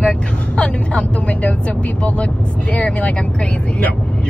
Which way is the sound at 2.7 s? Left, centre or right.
Left.